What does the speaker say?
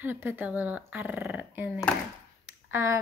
How to put that little R in there.